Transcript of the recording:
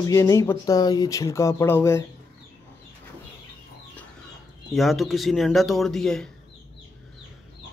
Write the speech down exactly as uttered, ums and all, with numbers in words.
ये नहीं पता, ये छिलका पड़ा हुआ है, या तो किसी ने अंडा तोड़ दिया है।